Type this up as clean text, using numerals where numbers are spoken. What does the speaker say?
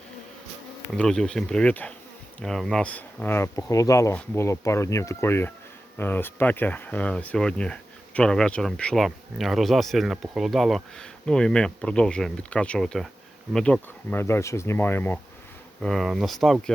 Друзі, всім привіт! У нас похолодало, було пару днів такої спеки. Сьогодні, вчора вечором пішла гроза сильно, похолодало. Ну і ми продовжуємо відкачувати медок. Ми далі знімаємо наставки.